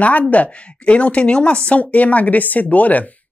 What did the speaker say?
Nada, ele não tem nenhuma ação emagrecedora.